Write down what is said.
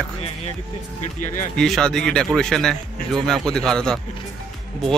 ये शादी की डेकोरेशन है जो मैं आपको दिखा रहा था। बहुत।